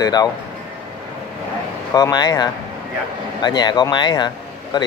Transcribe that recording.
Từ đâu? Có máy hả? Dạ. Ở nhà có máy hả? Có.